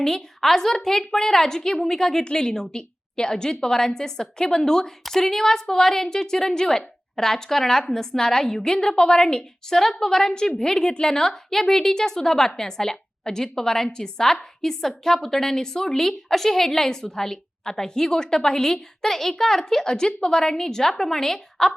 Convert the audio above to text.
आजवर थेटपणे राजकीय भूमिका घेतलेली नव्हती. ते अजित पवारांचे सख्खे बंधू श्रीनिवास पवार यांचे चिरंजीव आहेत. राजकारणात नसणारा युगेंद्र पवारांनी शरद पवारांची भेट घेतल्यानं या भेटीच्या सुद्धा बातम्या झाल्या. अजित पवारांची साथ ही सख्ख्या पुतण्याने सोडली अशी हेडलाईन सुद्धा आली. आता ही गोष्ट पाहिली तर एका अर्थी अजित पवारांनी ज्याप्रमाणे